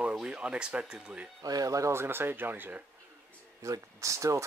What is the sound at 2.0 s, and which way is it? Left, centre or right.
Speech, right.